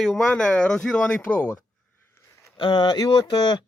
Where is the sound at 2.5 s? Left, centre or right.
Left.